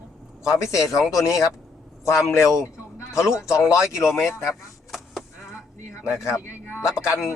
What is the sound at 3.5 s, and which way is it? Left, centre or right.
Speech, left.